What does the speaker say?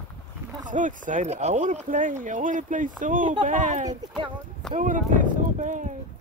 So excited. I want to play. I want to play so bad. I want to play so bad.